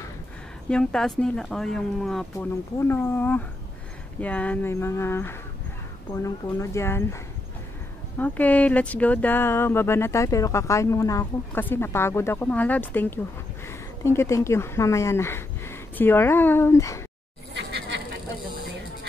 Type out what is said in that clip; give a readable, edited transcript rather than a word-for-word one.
Yung taas nila, oh, yung mga punong-puno. Yan, may mga punong-puno dyan. Okay, let's go down. Baba na tayo, pero kakain muna ako kasi napagod ako, mga loves. Thank you. Thank you, thank you. Mamaya na. See you around.